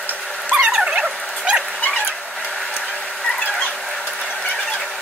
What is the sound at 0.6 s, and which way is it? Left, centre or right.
Dog, centre.